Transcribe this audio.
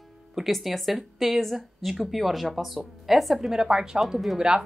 Porque você tem a certeza de que o pior já passou. Essa é a primeira parte autobiográfica.